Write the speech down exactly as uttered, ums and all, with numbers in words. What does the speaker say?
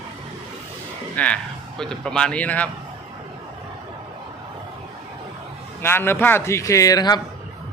อ่าก็จะประมาณนี้นะครับ งานเนื้อผ้า ที เค นะครับ